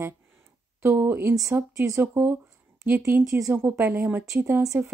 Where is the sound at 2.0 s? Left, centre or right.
Right.